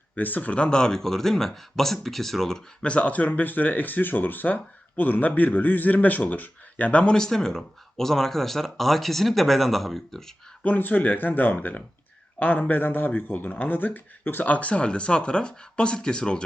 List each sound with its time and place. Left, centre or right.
0.2 s speech: left; by 2.6 s centre
2.8 s speech: centre
10.6 s speech: left